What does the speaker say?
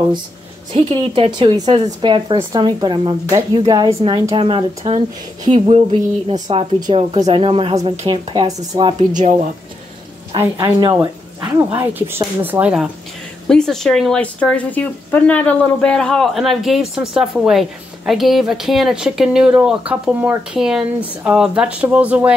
So he can eat that too. He says it's bad for his stomach, but I'm going to bet you guys 9 times out of 10 he will be eating a sloppy Joe, because I know my husband can't pass a sloppy Joe up. I know it. I don't know why I keep shutting this light off. Lisa sharing life stories with you, but not a little bad haul. And I gave some stuff away. I gave a can of chicken noodle, a couple more cans of vegetables away.